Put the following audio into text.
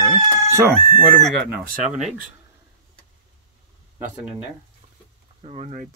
So, what do we got now? 7 eggs? Nothing in there? That one right.